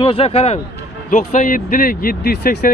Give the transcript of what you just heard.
Hoca qarang. 97 780.